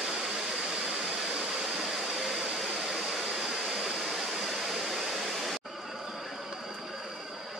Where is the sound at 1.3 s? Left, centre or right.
Centre.